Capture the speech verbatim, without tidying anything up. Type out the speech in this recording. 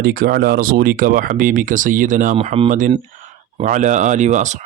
അലാ റസൂലിക വഹബീബിക സയ്യിദന മുഹമ്മദിൻ വഅലാ ആലി.